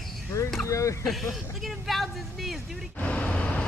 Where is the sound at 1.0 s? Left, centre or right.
Centre.